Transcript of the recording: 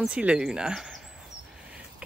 Auntie Luna.